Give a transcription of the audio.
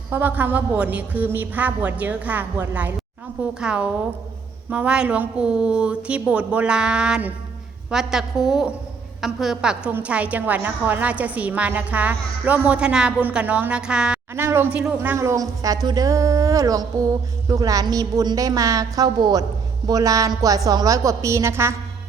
เพราะว่าคำว่าโบสถ์นี่คือมีผ้าบวชเยอะค่ะ บวชหลายน้องภูเขา มาไหว้หลวงปู่ที่โบสถ์โบราณ วัดตะคุอำเภอปักธงชัยจังหวัดนครราชสีมานะคะร่วมโมทนาบุญกับน้องนะคะเอานั่งลงที่ลูกนั่งลง สาธุเด้อหลวงปู่ลูกหลานมีบุญได้มาเข้าโบสถ์โบราณกว่า 200 กว่าปีนะคะ